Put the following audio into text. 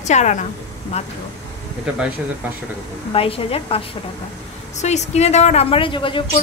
4 আনা মাত্র। এটা 22,500 টাকা পড়বে। 22,500 টাকা। সো স্ক্রিনে দেওয়া নাম্বারে যোগাযোগ।